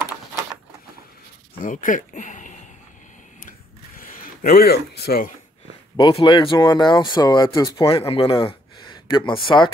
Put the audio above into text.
Okay. There we go. So both legs are on now. So at this point, I'm going to get my socket.